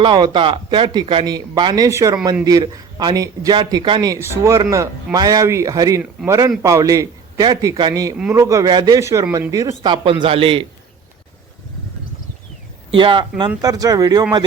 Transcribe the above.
होता त्या ठिकाणी बाणेश्वर मंदिर आणि ज्या ठिकाणी सुवर्ण मायावी हरिण मरण पावले त्या ठिकाणी मृगव्याधेश्वर मंदिर स्थापन झाले. या नंतरच्या व्हिडिओमध्ये.